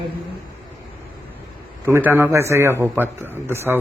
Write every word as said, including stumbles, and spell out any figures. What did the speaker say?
তুমি টানোর পাইছে ইয়া কও পাত।